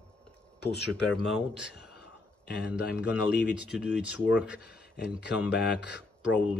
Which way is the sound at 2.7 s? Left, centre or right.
Centre.